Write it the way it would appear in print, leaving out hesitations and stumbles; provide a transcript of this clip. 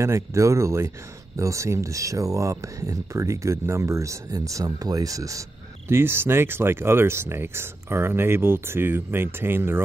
Anecdotally, they'll seem to show up in pretty good numbers in some places. These snakes, like other snakes, are unable to maintain their